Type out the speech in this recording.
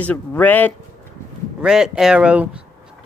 Red arrow.